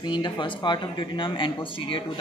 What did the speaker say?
Between the first part of duodenum and posterior to the